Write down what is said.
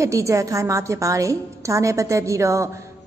တည်ချက်ခိုင်မာဖြစ်ပါတယ်။ ဒါနဲ့ပတ်သက်ပြီးတော့